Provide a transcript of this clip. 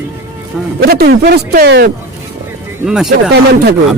এটা তো উপরস্থ না, সেটা কমান্ড থাকে।